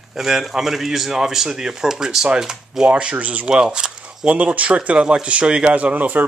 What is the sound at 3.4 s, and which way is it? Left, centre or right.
Speech, right.